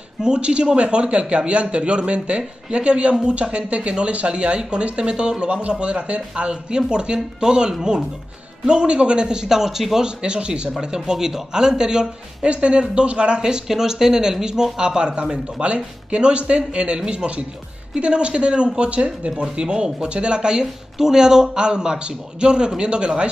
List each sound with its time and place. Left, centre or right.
0.2 s a man's voice: right
10.0 s a man's voice: right
11.1 s a man's voice: centre
12.4 s a man's voice: right